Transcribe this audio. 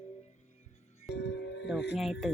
ดอกใหญ่เติบ